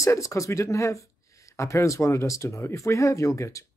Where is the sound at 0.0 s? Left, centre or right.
Left.